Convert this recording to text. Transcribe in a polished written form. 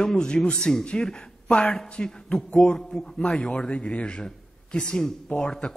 De nos sentir parte do corpo maior da igreja, que se importa.